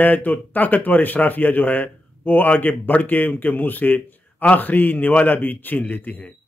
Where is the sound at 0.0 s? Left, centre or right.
Left.